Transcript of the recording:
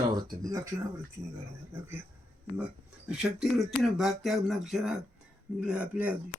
वृत्तीने. लक्षणावृत्तीने करायचं. लक्ष मग शक्तिवृत्तीने भाग त्या लक्षणा म्हणजे आपल्या.